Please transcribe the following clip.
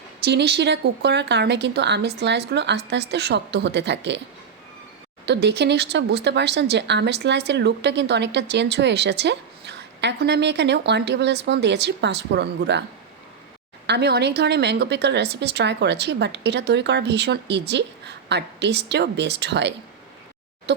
চিনি শিরা কুক করার কারণে কিন্তু আমের স্লাইসগুলো আস্তে আস্তে শক্ত হতে থাকে। তো দেখে নিশ্চয় বুঝতে পারছেন যে আমের স্লাইসের লুকটা কিন্তু অনেকটা চেঞ্জ হয়ে এসেছে। এখন আমি এখানে 1 টেবিল স্পুন দিয়েছি পাঁচফোড়ন গুঁড়া। আমি অনেক ধরনের mango pickle recipes try করেছি, বাট এটা তৈরি করা ভীষণ ইজি আর টেস্টেও বেস্ট হয়। তো।